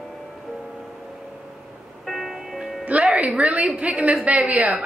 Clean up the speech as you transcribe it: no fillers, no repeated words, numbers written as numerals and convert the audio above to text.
Larry really picking this baby up.